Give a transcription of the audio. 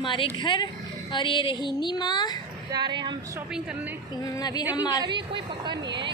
हमारे घर और ये रही नीमा। जा रहे हैं हम शॉपिंग करने। अभी हम अभी कोई पक्का नहीं है।